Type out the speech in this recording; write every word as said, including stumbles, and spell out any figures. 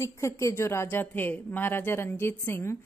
सिख के जो राजा थे महाराजा रंजीत सिंह।